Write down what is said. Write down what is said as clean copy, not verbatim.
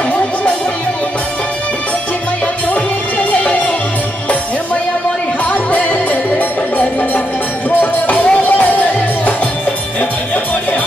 चढ़ैबो छठी मैया तोहे चढ़ैबो। हे मैया मोरी हाथे ले डगरिया भोरे भोरे।